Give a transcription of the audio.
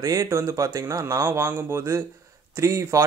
Rate வந்து பார்த்தீங்கன்னா நான் வாங்கும்போது 340.